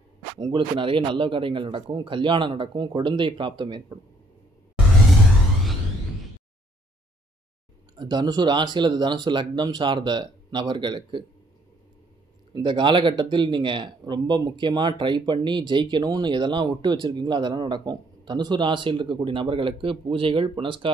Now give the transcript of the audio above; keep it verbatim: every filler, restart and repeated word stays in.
உங்களுக்கு நிறைய நல்ல காரியங்கள் நடக்கும், கல்யாணம் நடக்கும், குழந்தை பிராப்தம் ஏற்படும். தனுசு ராசி அல்லது தனுசு லக்னம் சார்ந்த நபர்களுக்கு இந்த காலகட்டத்தில் நீங்கள் ரொம்ப முக்கியமாக ட்ரை பண்ணி ஜெயிக்கணும்னு எதெல்லாம் விட்டு வச்சுருக்கீங்களோ அதெல்லாம் நடக்கும். தனுசு ராசியில் இருக்கக்கூடிய நபர்களுக்கு பூஜைகள், புனஸ்காரம்.